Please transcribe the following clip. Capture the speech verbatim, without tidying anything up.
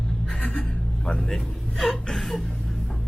맞네.